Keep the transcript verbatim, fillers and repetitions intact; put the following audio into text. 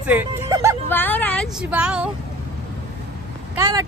वाव राज, वाव. काय वाटतं?